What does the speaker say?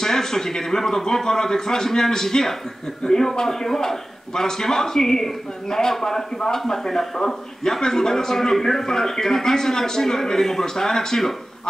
Εύστοχη, γιατί βλέπω τον Κόκορα ότι εκφράζει μια ανησυχία. Είναι ο Παρασκευάς. Ο Παρασκευάς. Όχι, ναι, ο Παρασκευάς μας είναι αυτός. Για πες μου τώρα, συγγνώμη. Κρατάς ένα ξύλο, ρε παιδί μου, μπροστά, ένα ξύλο.